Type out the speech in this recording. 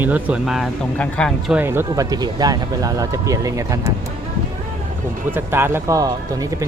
มีรถสวนมาตรงข้างๆ ช่วยลดอุบัติเหตุได้ครับ เวลาเราจะเปลี่ยนเลนกระทันหัน ปุ่ม push start แล้วก็ตัวนี้จะเป็น